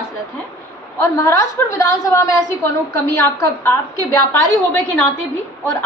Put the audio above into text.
हैं और महाराजपुर विधानसभा में ऐसी कोनो कमी आपके व्यापारी होवे के नाते भी और